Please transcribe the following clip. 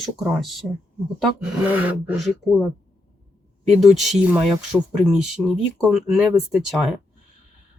Що краще. Бо так в мене, боже, кола під очима, якщо в приміщенні вікон не вистачає.